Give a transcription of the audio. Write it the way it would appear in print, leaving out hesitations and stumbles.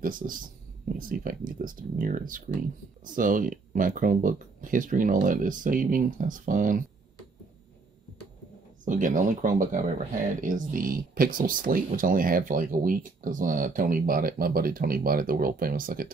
This is, let me see if I can get this to mirror the screen. So my Chromebook history and all that is saving. That's fine. So again, the only Chromebook I've ever had is the Pixel Slate, which I only had for like a week because Tony bought it. My buddy Tony bought it, the world famous Suck It.